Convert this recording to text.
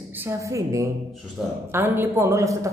Σε αφήνει. Σωστά. Αν λοιπόν όλα αυτά τα